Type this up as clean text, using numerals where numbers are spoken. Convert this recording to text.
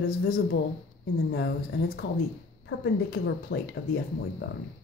Is visible in the nose, and it's called the perpendicular plate of the ethmoid bone.